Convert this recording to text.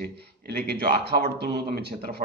એટલે કે જો આખા વર્તુળનું તમે ક્ષેત્રફળ.